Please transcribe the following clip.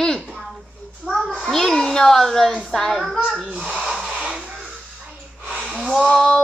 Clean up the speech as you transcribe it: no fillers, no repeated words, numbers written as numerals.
You know I love inside cheese. Whoa.